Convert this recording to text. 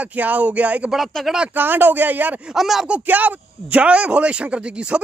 क्या हो गया, एक बड़ा तगड़ा कांड हो गया यार। अब मैं आपको क्या, जय भोले शंकर जी की। सभी।